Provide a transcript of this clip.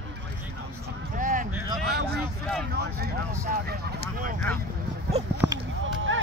10.